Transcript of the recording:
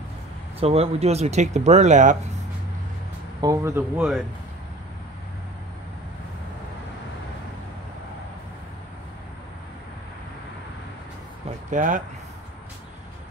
So what we do is we take the burlap over the wood. Like that.